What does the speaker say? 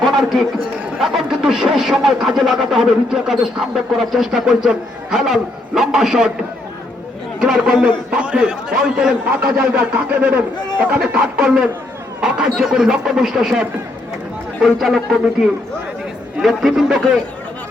Corner kick এখন কিন্তু শেষ সময় কাজে লাগাতে হবে। রিচি একাদশ কামব্যাক করার চেষ্টা করছেন। হেলাল লম্বা শট ক্লিয়ার করলেন, পাত্রে বল পেলেন, ফাঁকা জায়গা কাকে দেবেন, এখানে কাট করলেন, অকার্যকরী লক্ষ্যভ্রষ্ট শট। পরিচালক কমিটি নেতৃবৃন্দকে।